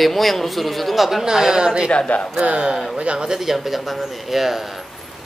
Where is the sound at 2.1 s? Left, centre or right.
Left.